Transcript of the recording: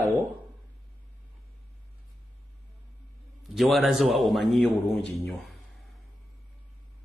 Awo gye walaze omanyiyo bulungi nnyo.